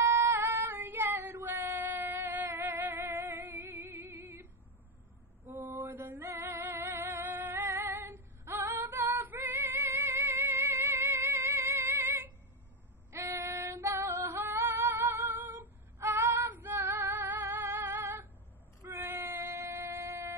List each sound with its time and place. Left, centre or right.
0.0 s female singing: right
2.6 s music: right
5.5 s mantra: right
5.9 s music: right
8.5 s female singing: right
10.5 s music: right
13.1 s female singing: right
16.0 s female singing: right
16.4 s female singing: right
17.0 s music: right
17.8 s female singing: right
19.0 s child singing: right
19.4 s shofar: right